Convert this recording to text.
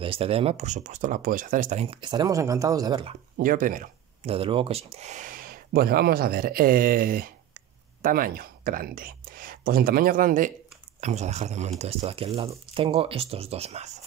De este tema, por supuesto, la puedes hacer. Estaremos encantados de verla. Yo el primero, desde luego que sí. Bueno, vamos a ver. Tamaño grande. Pues en tamaño grande, vamos a dejar de momento esto de aquí al lado. Tengo estos dos mazos.